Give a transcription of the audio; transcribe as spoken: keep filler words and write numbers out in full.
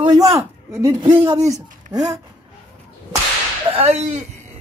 Ywa, ni piny kabisa. Eh? Ai.